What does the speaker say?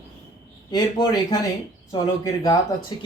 এরপর এখানে চলকের ঘাত আছে কি?